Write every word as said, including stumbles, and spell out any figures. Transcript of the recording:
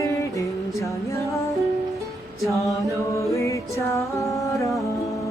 든 저녁 저 노을처럼.